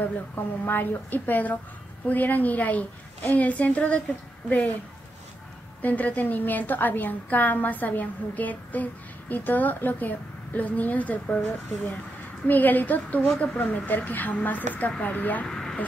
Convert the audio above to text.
Pueblo, como Mario y Pedro, pudieran ir ahí. En el centro de entretenimiento habían camas, habían juguetes y todo lo que los niños del pueblo pidieran. Miguelito tuvo que prometer que jamás escaparía.